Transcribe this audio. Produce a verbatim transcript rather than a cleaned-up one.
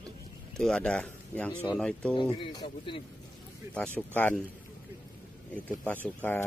Itu ada yang sono itu pasukan, itu pasukan.